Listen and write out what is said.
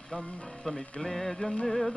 Som i glädje nöd.